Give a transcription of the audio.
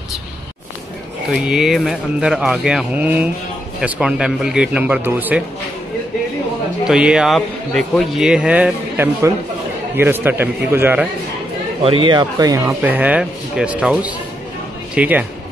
तो ये मैं अंदर आ गया हूँ ISKCON temple gate number 2 से। तो ये आप देखो, ये है टेम्पल, ये रास्ता टेम्पल को जा रहा है और ये आपका यहाँ पे है गेस्ट हाउस, ठीक है।